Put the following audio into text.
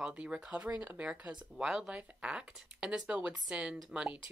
Called the Recovering America's Wildlife Act. And this bill would send money to